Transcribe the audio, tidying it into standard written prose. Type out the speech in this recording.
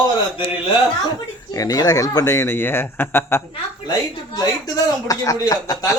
ஓவரா தெரியல. நீங்கள் தான் ஹெல்ப் பண்ணுறீங்க நீங்கள். லைட்டு தான் நான் பிடிக்க முடியும். அந்த தலை.